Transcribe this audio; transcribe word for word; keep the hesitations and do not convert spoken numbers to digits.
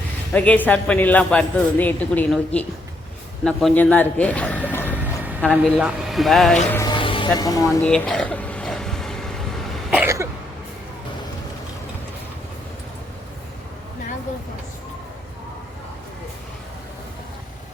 Okay, start பண்ணிடலாம். இப்போ அடுத்தது வந்து எட்டுக்குடியை நோக்கி இன்னும் கொஞ்சம் தான் இருக்குது, கிளம்பிடலாம். பாய். ஸ்டார்ட் பண்ணுவோம் வண்டியை. Niagara Falls.